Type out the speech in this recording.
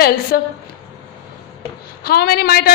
How many mitotic?